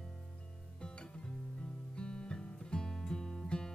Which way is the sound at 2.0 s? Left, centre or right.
Centre.